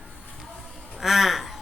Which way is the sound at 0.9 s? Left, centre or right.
Centre.